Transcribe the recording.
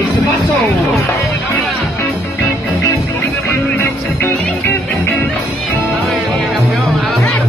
Paso.